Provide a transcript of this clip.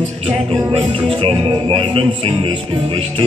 Jack-o'-lanterns come alive and sing this ghoulish tune.